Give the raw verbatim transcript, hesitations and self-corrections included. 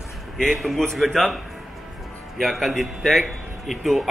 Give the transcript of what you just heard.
Okey, tunggu sekejap. Dia akan detect itu.